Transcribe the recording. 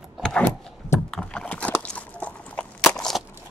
(no speech)